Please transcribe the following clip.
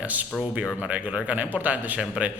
As Proby or ma-regular ka na. Importante syempre.